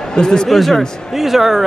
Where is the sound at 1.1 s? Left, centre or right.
Centre.